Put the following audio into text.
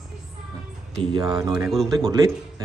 Thì nồi này có dung tích 1 lít.